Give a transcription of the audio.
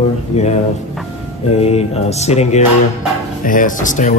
You have a sitting area. It has the stairway.